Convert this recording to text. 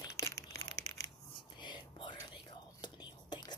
Fake nail. What are they called? Nail things.